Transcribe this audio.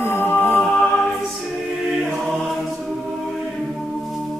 I say unto you.